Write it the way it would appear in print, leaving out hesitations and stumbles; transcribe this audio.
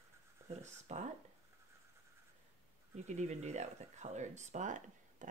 Put a spot. You could even do that with a colored spot.